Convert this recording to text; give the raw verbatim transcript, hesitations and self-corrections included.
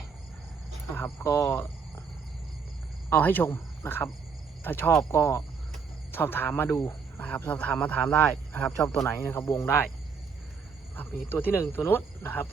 นะครับก็ เอาให้ชมนะครับ ถ้าชอบก็ สอบถามมาดูนะครับ สอบถามมาถามได้นะครับ ชอบตัวไหนนะครับวงได้ ครับมีตัวที่หนึ่งตัวนู้นนะครับ